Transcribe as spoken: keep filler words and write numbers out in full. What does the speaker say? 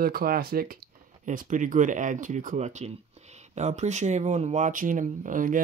Classic, and it's pretty good to add to the collection. Now, I appreciate everyone watching, and again,